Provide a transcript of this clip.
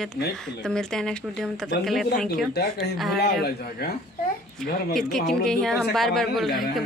तो मिलते हैं नेक्स्ट वीडियो में, तब तक के लिए thank you. और कितके किन के यहाँ हम बार बार बोल रहे हैं कि।